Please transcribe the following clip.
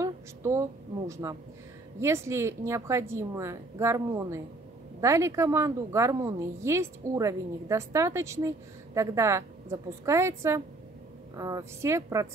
что нужно. Если необходимы гормоны, дали команду, гормоны есть, уровень их достаточный, тогда запускаются все процессы.